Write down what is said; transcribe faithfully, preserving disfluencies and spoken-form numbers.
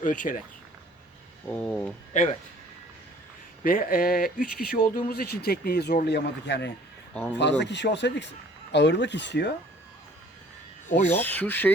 Ölçerek. Oo. Evet. Ve e, üç kişi olduğumuz için tekneyi zorlayamadık yani. Anladım. Fazla kişi olsaydık ağırlık istiyor. O yok. Şu şey.